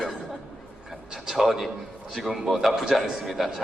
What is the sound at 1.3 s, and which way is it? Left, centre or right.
A man's voice, centre.